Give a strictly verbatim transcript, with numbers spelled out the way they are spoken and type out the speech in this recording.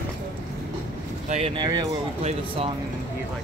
Like an area where we play the song and then he like.